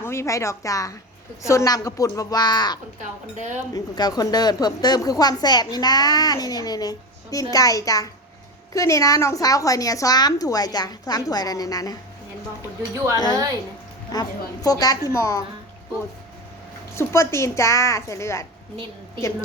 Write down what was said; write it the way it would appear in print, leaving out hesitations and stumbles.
บ่มีไผดอกจ้า ส่วนน้ำกระปุ่นวาบ คนเก่าคนเดิม คนเก่าคนเดิม เพิ่มเติมคือความแซ่บนี่นะ นี่ๆๆ ตีนไก่จ้า คือนี่นะ น้องสาวข่อยเนี่ยสามถ้วยจ้า สามถ้วยแล้วนี่นะ เห็นบ่ คนยั่วๆ เลยนะ โฟกัสที่หม้อ ซุปเปอร์ตีนจ้า ใส่เลือด เน้นตีน